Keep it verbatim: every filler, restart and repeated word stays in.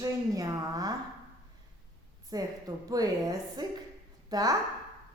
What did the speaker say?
Кошеня. Це хто? Песик та